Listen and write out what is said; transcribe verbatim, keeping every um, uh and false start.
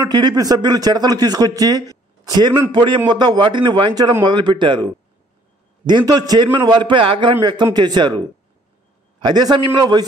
TDP సభ్యులు చిడతలు తీసుకొచ్చి chairman podium వద్ద వాటిని వాయించడం మొదలుపెట్టారు. దీంతో చైర్మన్ వారిపై ఆగ్రహం వ్యక్తం చేశారు. అదే సమయంలో.